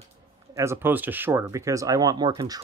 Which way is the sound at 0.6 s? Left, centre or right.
Centre.